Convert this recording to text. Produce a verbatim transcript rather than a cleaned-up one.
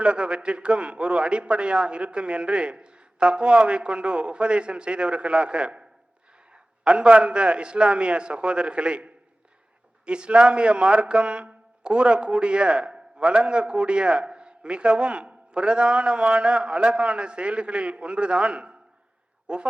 உலக வெற்றிற்கும் ஒரு அடிப்படையாக இருக்கும் என்று தக்வாவை கொண்டு உபதேசம் செய்தவர்களாக, அன்பார்ந்த இஸ்லாமிய சகோதரர்களை, இஸ்லாமிய மார்க்கம் கூறக்கூடிய வழங்கக்கூடிய மிகவும் பிரதானமான அழகான செயல்களில் ஒன்றுதான். உப.